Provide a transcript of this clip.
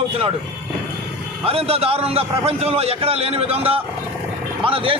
అవుతున్నాడు. మరింత దారుణంగా ప్రపంచంలో ఎక్కడా లేని విధంగా మన దేశ.